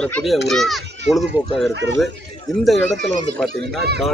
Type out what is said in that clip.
வரக்கூடிய ஒரு பொழுதுபோக்காக இருக்கிறது. இந்த இடத்துல வந்து பார்த்தீங்கன்னா.